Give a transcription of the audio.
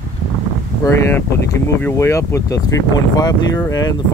Very ample. You can move your way up with the 3.5 liter and the